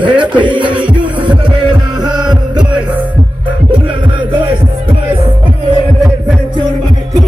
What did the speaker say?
Happy. Sepeda goes, ulang goes, goes, adventure.